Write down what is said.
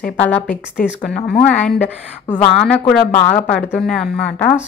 సేపు అలా పిక్స్ తీసుకున్నాము. అండ్ వాన కూడా బాగా పడుతుండే అనమాట.